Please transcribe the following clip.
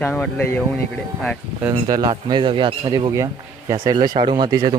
छान वाटलं येऊन इकडे. त्यानंतर आतमध्ये जाऊया, आतमध्ये बघूया. या साईडला शाडू मातीच्या.